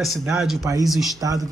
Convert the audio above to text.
A cidade, o país, o estado.